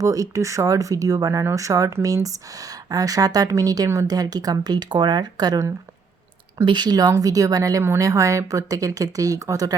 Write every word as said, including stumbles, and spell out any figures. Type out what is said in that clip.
একটু short video বানানো, short means সাত আট মিনিটের মধ্যে আর কি কমপ্লিট করার, কারণ বেশি লং ভিডিও বানালে মনে হয় প্রত্যেকের ক্ষেত্রেই অতটা।